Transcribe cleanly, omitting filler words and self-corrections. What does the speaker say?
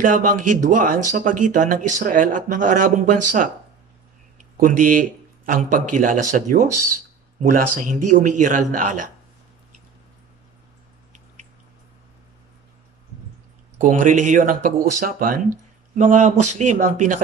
Lamang hidwaan sa pagitan ng Israel at mga Arabong bansa, kundi ang pagkilala sa Diyos mula sa hindi umiiral na ala. Kung relihiyon ang pag-uusapan, mga Muslim ang pinaka